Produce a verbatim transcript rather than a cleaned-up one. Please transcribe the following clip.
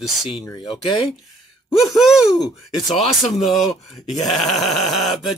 The scenery, okay? Woohoo! It's awesome though. Yeah, but.